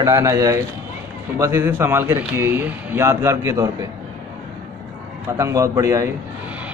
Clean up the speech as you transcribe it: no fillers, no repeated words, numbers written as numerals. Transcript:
कटा ना जाए, तो बस इसे संभाल के रखी गई है यादगार के तौर पे। पतंग बहुत बढ़िया है।